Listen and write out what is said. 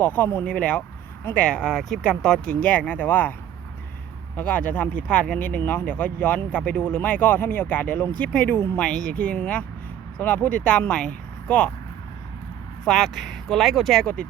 บอกข้อมูลนี้ไปแล้ว ตั้งแต่คลิปกันตอนกิ่งแยกนะ แต่ว่า เราก็อาจจะทำผิดพลาดกันนิดนึงเนาะเดี๋ยวก็ย้อนกลับไปดูหรือไม่ก็ถ้ามีโอกาสเดี๋ยวลงคลิปให้ดูใหม่อีกทีนึงนะ สำหรับผู้ติดตามใหม่ก็ ฝากกดไลค์กดแชร์กดติด